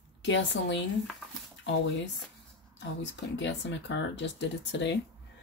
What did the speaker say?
Gasoline, always. Always putting gas in my car. Just did it today.